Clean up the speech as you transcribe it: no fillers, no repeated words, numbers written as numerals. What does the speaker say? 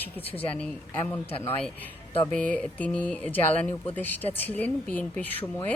কিছু জানি এমনটা নয়। তবে তিনি জ্বালানি উপদেষ্টা ছিলেন বিএনপির সময়ে।